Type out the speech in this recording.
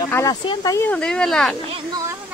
A la hacienda ahí donde vive la... No, es una